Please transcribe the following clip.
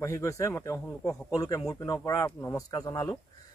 বাঢ়ি গৈছে। মই তেওঁলোকক সকলোকে মোৰ পিনৰ পৰা নমস্কাৰ জনালোঁ।